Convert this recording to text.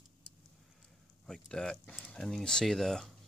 Like that. And you can see the